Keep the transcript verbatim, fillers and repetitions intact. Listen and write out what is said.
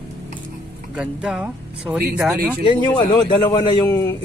Ganda oh. Solid ah, no? Yan yung ano, dalawa na yung.